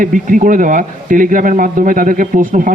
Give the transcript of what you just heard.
বিক্রি করে দেওয়া, টেলিগ্রামের মাধ্যমে তাদেরকে প্রশ্ন।